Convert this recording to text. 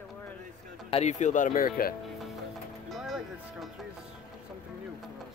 How do you feel about America? I like this country. It's something new for us.